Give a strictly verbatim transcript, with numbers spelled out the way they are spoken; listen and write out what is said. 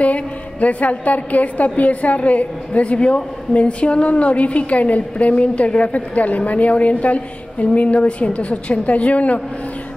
Resaltar que esta pieza re, recibió mención honorífica en el Premio Intergraphic de Alemania Oriental en mil novecientos ochenta y uno.